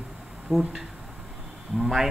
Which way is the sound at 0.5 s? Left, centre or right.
Centre.